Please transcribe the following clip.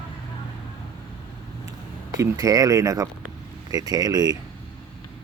พิมพ์แท้เลยนะครับ แต่แท้เลย